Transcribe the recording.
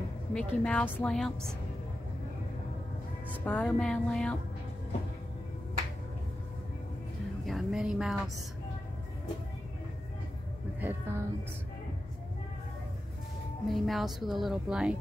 Mickey Mouse lamps. Spider-Man lamp. And we got a Minnie Mouse with headphones. Minnie Mouse with a little blanket.